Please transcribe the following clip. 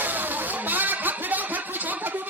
มาแล้วครับพี่น้องท่านผู้ชมท่านผู้